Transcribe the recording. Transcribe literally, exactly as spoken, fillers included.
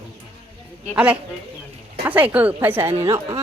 อะไร เอาใส่เกิบไปใส่นี่เนาะ.